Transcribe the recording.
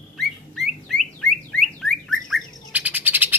(no speech)